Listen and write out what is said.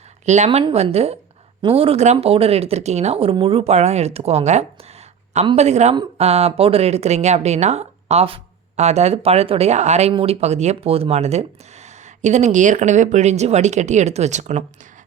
Lemon வந்து 100 gram powder எடுத்திருக்கீங்கன்னா ஒரு முழு பழம் எடுத்துக்கோங்க. 50 கிராம் பவுடர் எடுக்கிறீங்க அப்படின்னா ஆஃப், அதாவது பழத்துடைய அரை மூடி பகுதியே போதுமானது. இதை நீங்கள் ஏற்கனவே பிழிஞ்சு வடிகட்டி எடுத்து வச்சுக்கணும்.